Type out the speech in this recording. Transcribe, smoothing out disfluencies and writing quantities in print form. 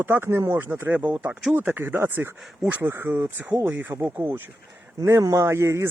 Отак не можна, треба отак. Чули таких, да, цих ушлих психологів або коучів? Немає.